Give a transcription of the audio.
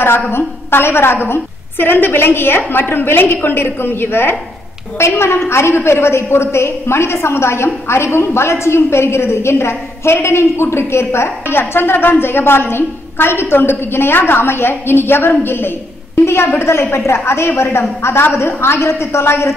ஆகவும் தலைவராகவும் சிறந்து விளங்கிய மற்றும் விளங்கிக் கொண்டிருக்கும் இவர் பெண்மனம் அறிவு பெறுவதை பொறுத்தே மனித சமுதாயம் அறிவும் வளர்ச்சியும் பெறுகிறது என்ற ஹெர்டனின் கூற்றுக்கேற்ப ஐயா சந்திரகாந்த் ஜெயபாலனின் கல்வி தொண்டுக்கு இணையாக அமைய இனி எவரும் இல்லை. இந்தியா விடுதலை பெற்ற அதே வருடம், அதாவது 1900.